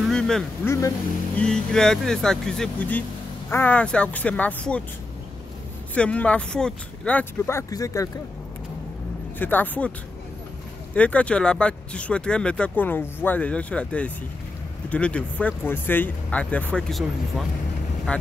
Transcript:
Lui-même, il a arrêté de s'accuser pour dire, ah, c'est ma faute. C'est ma faute. Là, tu ne peux pas accuser quelqu'un. C'est ta faute. Et quand tu es là-bas, tu souhaiterais maintenant qu'on voit des gens sur la terre ici pour donner de vrais conseils à tes frères qui sont vivants, à